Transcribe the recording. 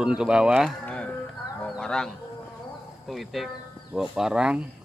Turun ke bawah. Bawa parang. Tuh itik. Bawa parang.